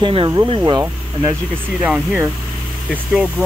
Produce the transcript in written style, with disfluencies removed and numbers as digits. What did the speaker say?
Came in really well, and as you can see down here, it's still growing.